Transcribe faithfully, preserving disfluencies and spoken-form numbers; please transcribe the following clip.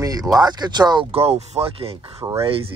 Me, launch control go fucking crazy.